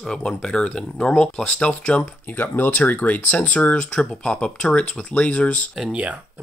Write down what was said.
one better than normal, plus stealth jump. You've got military grade sensors, triple pop-up turrets with lasers, and yeah,